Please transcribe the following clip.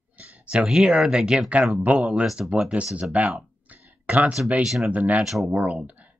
So here they give kind of a bullet list of what this is about. Conservation of the natural world.